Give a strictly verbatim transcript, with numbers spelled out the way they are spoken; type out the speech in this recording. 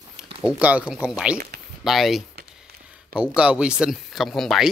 Hữu cơ không không bảy. Đây, hữu cơ vi sinh không không bảy.